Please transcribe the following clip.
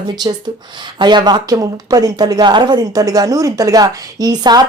Submit చేస్తూ అయా వాక్యము 30 ఇంతలుగా, 60 ఇంతలుగా, 100 ఇంతలుగా ఈ.